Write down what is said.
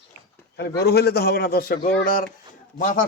খালি গরু হইলে তো হবে না দর্শক, গরুটার মাথা।